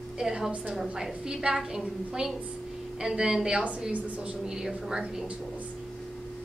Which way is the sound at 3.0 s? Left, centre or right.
Centre.